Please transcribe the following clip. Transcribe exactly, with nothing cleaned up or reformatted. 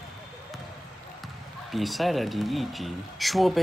比赛的第一局，说。